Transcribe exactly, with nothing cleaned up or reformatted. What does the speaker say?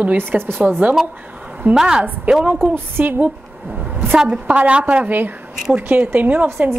Tudo isso que as pessoas amam, mas eu não consigo, sabe, parar para ver, porque tem mil novecentos.